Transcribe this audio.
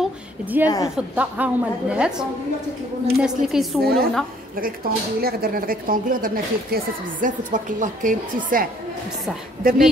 ديال الفضة. ها هما البنات، الناس اللي كيسولونا. ال rectangulaire درنا، ال rectangulaire درنا فيه القياسات بزاف وتبارك الله كاين اتساع. بصح. درنا.